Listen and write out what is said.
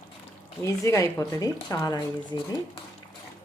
ఈజీగా అయిపోతుంది, చాలా ఈజీ ఇది.